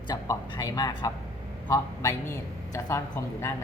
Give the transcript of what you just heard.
จะปลอดภัยมากครับ เพราะใบมีดจะซ่อนคมอยู่ด้านใน